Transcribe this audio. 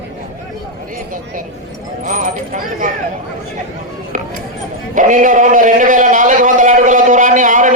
12వ round 2400 అడుగుల దూరాన్ని 6.